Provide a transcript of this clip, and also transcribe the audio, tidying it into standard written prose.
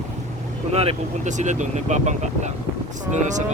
Kunwari, pupunta sila doon, nagbabangka lang. Tapos doon lang sa